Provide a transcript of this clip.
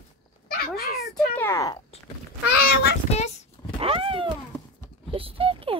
Where's the stick at? Hey, watch this. Ah, the stick.